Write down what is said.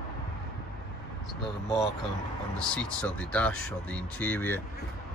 There's another mark on the seats or the dash or the interior.